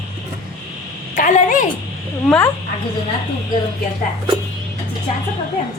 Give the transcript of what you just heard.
काला नाही. मग? अगोदर ना तूप गरम केलता, चहाचा कप आहे आमचा.